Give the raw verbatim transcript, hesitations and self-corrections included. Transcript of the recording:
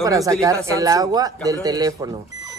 Para sacar el agua del teléfono.